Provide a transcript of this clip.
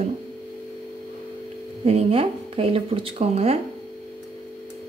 இதை நீங்கள் கையில் பிடிச்சிக்கோங்க.